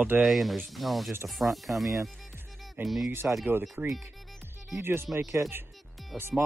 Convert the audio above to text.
Day and there's just a front come in and you decide to go to the creek, you just may catch a small.